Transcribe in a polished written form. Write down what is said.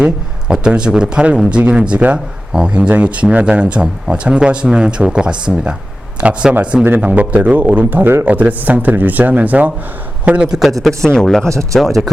어떤 식으로 팔을 움직이는지가 굉장히 중요하다는 점 참고하시면 좋을 것 같습니다. 앞서 말씀드린 방법대로 오른팔을 어드레스 상태를 유지하면서 허리 높이까지 백스윙이 올라가셨죠. 이제 그